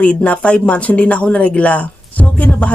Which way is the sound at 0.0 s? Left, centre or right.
Left.